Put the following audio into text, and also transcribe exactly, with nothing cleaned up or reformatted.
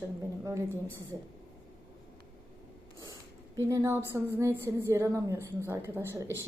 Benim öyle diyeyim size. Birine ne yapsanız ne etseniz yaranamıyorsunuz arkadaşlar. Eşi